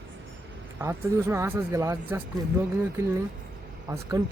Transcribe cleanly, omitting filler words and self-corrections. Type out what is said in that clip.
आजचा दिवस मग असाच गेला. आज जास्त ब्लॉगिंग केली नाही आज. कंटिन्यू.